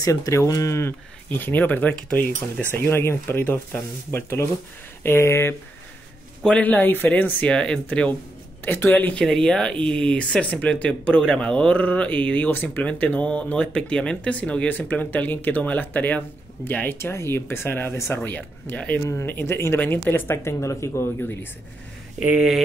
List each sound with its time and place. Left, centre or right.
0.0 s speech: left
1.4 s speech: left
5.0 s speech: left
6.5 s speech: left
7.4 s speech: centre
8.6 s speech: left
8.9 s speech: left
9.2 s speech: centre; by 16.9 s left
17.0 s speech: left
17.9 s speech: left
18.2 s speech: left
19.2 s speech: left